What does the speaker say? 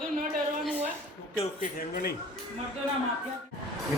ન ડરવાનું હોય. Okay okay, ઠેંગો નહીં. મર્દોના માફિયા.